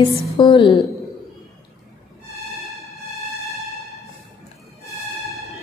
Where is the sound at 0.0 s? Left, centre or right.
Centre.